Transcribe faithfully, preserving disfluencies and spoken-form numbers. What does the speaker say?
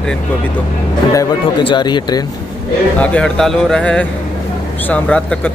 Train को अभी तो डाइवर्ट होके जा रही है ट्रेन। आगे हड़ताल हो रहा है, शाम रात तक का।